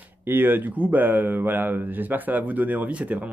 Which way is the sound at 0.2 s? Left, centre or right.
Right.